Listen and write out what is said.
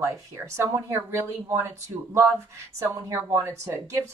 Life here. Someone here really wanted to love. Someone here wanted to give.